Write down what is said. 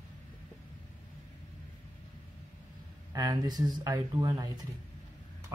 And this is I2 and I3.